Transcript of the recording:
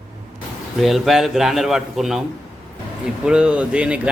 ఇప్పుడు ఎల్లిపాయలు గ్రైండర్ పట్టుకున్నాం. ఇప్పుడు దీన్ని.